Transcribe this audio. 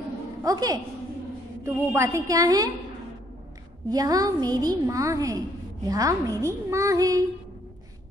Okay, तो वो बातें क्या हैं? यह मेरी माँ है, यह मेरी माँ है।